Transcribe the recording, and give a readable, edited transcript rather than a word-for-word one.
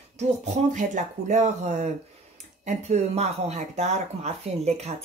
Pour prendre هاد la couleur un peu marron هكذا. راكم عارفين les.